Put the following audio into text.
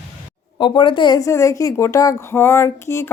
ওপরেতে এসে দেখি গোটা ঘর কি।